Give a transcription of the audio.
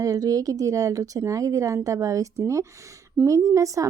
ಎಲ್ಲರೂ ಹೇಗಿದ್ದೀರಾ? ಎಲ್ಲರೂ ಚೆನ್ನಾಗಿದ್ದೀರಾ ಅಂತ ಭಾವಿಸ್ತೀನಿ. ಮೀನಿನ.